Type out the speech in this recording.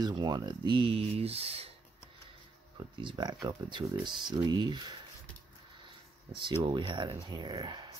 One of these. Put these back up into this sleeve. Let's see what we had in here.